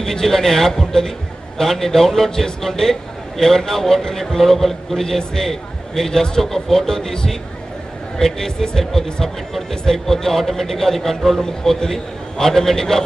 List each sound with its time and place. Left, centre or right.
0.0 s a man's voice: centre